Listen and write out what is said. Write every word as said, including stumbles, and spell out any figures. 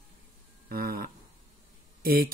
A.